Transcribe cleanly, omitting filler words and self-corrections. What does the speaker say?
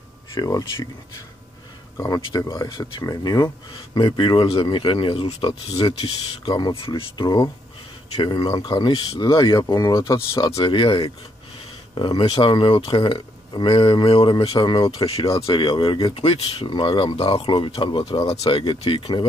შევალთ შიგნით. გამოჩნდება აი ესეთი მენიუ. მე პირველზე მიყენია ზუსტად ზეთის გამოცვლის დრო ჩემი მანქანის და იაპონურადაც აწერია ეგ. მესამე მეოთხე მეორე, მესამე, მეოთხეში რა წერია ვერ გეტყვით, მაგრამ დაახლოებით ალბათ რაღაცა ეგეთი იქნება.